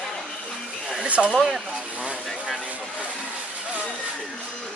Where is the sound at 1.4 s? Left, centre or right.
Centre.